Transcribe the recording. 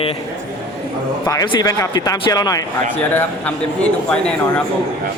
ฝาก FC แฟนคลับติดตามเชียร์เราหน่อย ฝากเชียร์ด้วยครับทำเต็มที่ทุกไฟต์แน่นอนครับผม